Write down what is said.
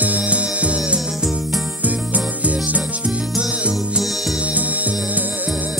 By pomieszać mi we łbie.